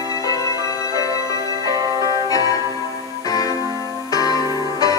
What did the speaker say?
(no speech)